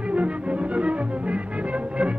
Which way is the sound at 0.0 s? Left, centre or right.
Right.